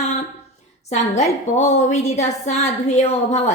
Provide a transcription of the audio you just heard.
സങ്കൽപ്പോ വിദിതഃ സാധ്വ്യോ.